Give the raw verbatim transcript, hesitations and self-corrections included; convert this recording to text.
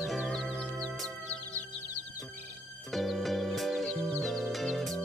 (no speech)